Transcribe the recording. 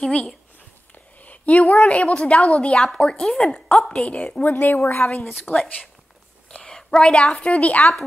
TV. You were unable to download the app or even update it when they were having this glitch. Right after, the app